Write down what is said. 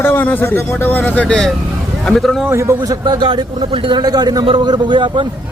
वाहनासाठी. मोठ्या वाहनासाठी. आणि मित्रांनो, हे बघू शकता, गाडी पूर्ण पलटी झालेली आहे. गाडी नंबर वगैरे बघूया आपण.